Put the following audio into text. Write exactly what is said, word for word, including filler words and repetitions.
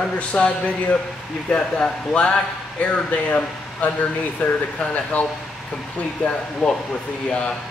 Underside video, you've got that black air dam underneath there to kind of help complete that look with the uh,